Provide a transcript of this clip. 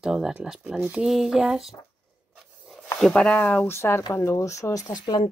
Todas las plantillas. Yo para usar, cuando uso estas plantillas,